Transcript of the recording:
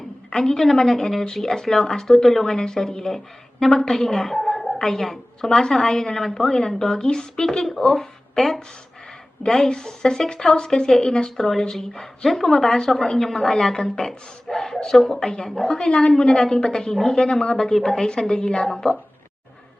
Andito naman ang energy as long as tutulungan ng sarili na magpahinga. Ayan. Sumasang-ayon na naman po ang ilang doggies. Speaking of pets, guys, sa sixth house kasi in astrology, dyan pumapasok ang inyong mga alagang pets. So, ayan. Mukhang kailangan muna nating patahimikan ng mga bagay-bagay. Sandali lamang po.